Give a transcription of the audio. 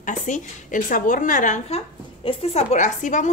Así, el sabor naranja. Este sabor, así vamos.